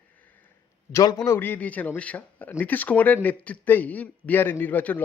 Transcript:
জল্পনা উড়িয়ে দিয়েছেন অমিত শাহ। নীতিশ কুমারের নেতৃত্বেই বিহারের নির্বাচন।